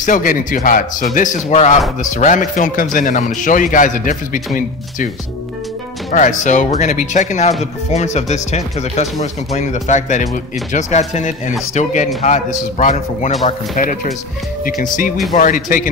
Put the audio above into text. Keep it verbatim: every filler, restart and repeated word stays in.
Still getting too hot. So this is where I, the ceramic film comes in, and I'm gonna show you guys the difference between the two. All right, so we're gonna be checking out the performance of this tint because the customer is complaining the fact that it, it just got tinted and it's still getting hot. This was brought in for one of our competitors. You can see we've already taken